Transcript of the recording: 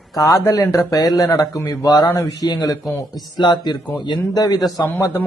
காதல் என்ற பெயர்ல நடக்கும் இவ்வாறான விஷயங்களுக்கும் இஸ்லாத்திற்கும் எந்தவித சம்மந்தமும்.